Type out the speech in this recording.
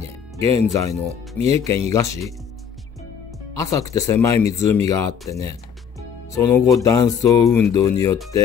現在の三重県伊賀市、浅くて狭い湖があってね、その後断層運動によって。